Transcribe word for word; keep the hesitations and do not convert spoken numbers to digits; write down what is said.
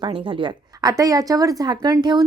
पाणी घालूयात. आता याच्यावर झाकण ठेवून.